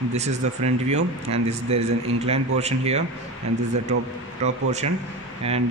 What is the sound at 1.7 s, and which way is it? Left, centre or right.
A man's voice, centre.